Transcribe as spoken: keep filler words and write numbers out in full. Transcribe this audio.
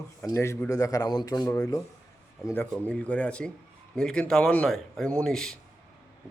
আর next video দেখার আমন্ত্রণ রইল। আমি দেখো মিল করে আছি, মিল কিন্তু আমার নয়, আমি মুনিশ।